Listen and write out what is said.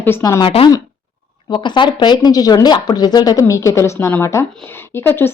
అనిపిస్తుంది అనమాట. ఒకసారి ప్రయత్నించి చూడండి, అప్పుడు రిజల్ట్ అయితే మీకే తెలుస్తుంది అనమాట. ఇక చూసి.